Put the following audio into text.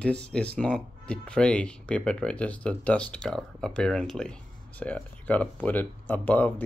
This is not the tray, paper tray, this is the dust cover apparently. So yeah, you gotta put it above.